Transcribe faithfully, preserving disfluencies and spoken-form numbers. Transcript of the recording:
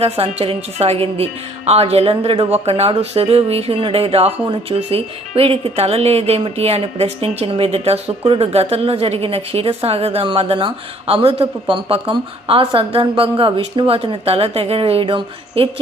సంచరించసాగింది. ఆ జలంధరుడు ఒకనాడు శిరోవిహీనుడై రాహువును చూసి వీడికి తల లేదేమిటి అని ప్రశ్నించిన మీదట శుక్రుడు గతంలో జరిగిన క్షీరసాగర మదన అమృతపు పంపకం, ఆ సందర్భంగా విష్ణువు అతని తల తెగవేయడం.